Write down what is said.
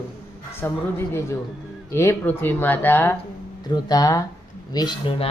સમૃદ્ધિ દેજો. હે પૃથ્વી માતા, ધૃતા વિષ્ણુના.